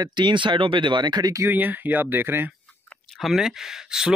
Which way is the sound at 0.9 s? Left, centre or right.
Right.